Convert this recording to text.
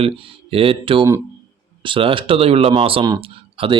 ഏറ്റവും ശ്രേഷ്ഠതയുള്ള മാസം അത്.